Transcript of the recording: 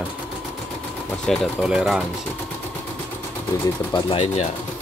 Masih ada toleransi. Di tempat lainnya.